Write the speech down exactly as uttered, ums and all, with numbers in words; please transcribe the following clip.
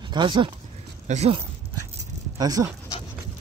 갔어. 됐어. 됐어.